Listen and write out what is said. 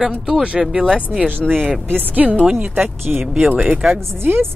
Тоже белоснежные пески, но не такие белые, как здесь.